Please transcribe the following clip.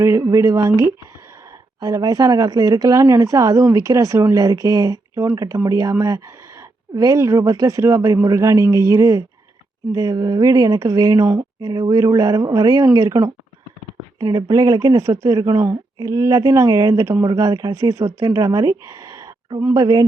வீடு வாங்கி அதில் வயசான காலத்தில் இருக்கலாம்னு நினச்சா அதுவும் விற்கிற சூழ்நிலை இருக்கே, லோன் கட்ட முடியாமல். வேல் ரூபத்தில் சிறுவாபுரி முருகா நீங்கள் இரு, இந்த வீடு எனக்கு வேணும், என்னோடய உயிர் உள்ள வரையும் இங்கே இருக்கணும், என்னோடய பிள்ளைகளுக்கு இந்த சொத்து இருக்கணும், எல்லாத்தையும் நாங்கள் இழந்துட்டோம் முருகா, அது கடைசி சொத்துன்ற மாதிரி ரொம்ப வேண்டி.